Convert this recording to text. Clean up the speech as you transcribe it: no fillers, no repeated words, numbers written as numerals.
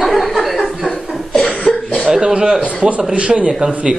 А это уже способ решения конфликта.